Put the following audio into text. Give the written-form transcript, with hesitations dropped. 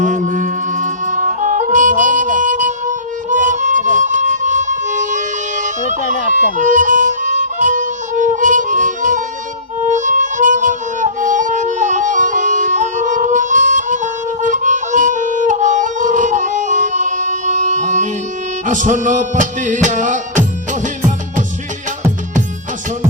আমি আসন পাতিয়া রহিলাম বসিয়া, আসন।